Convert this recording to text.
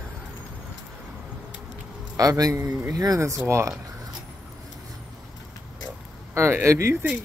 I've been hearing this a lot. Alright, if you think